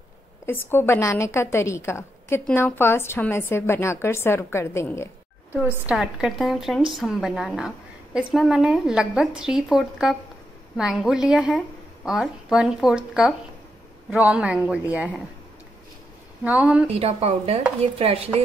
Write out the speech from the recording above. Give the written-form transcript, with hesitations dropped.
इसको बनाने का तरीका, कितना फास्ट हम इसे बनाकर सर्व कर देंगे। तो स्टार्ट करते हैं फ्रेंड्स हम बनाना। इसमें मैंने लगभग 3/4 कप मैंगो लिया है और 1/4 cup raw mango लिया है। नाउ हम जीरा पाउडर, ये फ्रेशली।